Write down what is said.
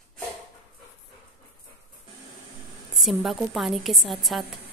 Simba को पानी के साथ साथ।